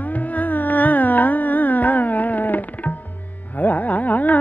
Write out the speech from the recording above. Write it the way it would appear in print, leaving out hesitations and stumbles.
(no speech)